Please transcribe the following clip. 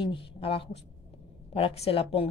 Abajo para que se la pongan.